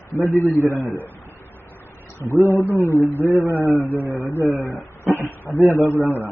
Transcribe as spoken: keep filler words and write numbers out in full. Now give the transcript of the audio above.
இந்த மாதிரி தீப வச்சுக்கிறாங்க. அது குரு மட்டும் வந்து அத்வைதம் பார்க்கக்கூடாங்கிறான்.